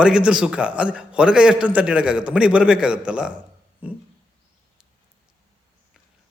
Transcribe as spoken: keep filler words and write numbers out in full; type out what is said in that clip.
ಹೊರಗಿದ್ರೆ ಸುಖ. ಅದು ಹೊರಗೆ ಎಷ್ಟು ಅಂತ ಅಡ್ಡಾಡೋಕ್ಕಾಗತ್ತೆ, ಮನೆಗೆ ಬರಬೇಕಾಗತ್ತಲ್ಲ. ಹ್ಞೂ.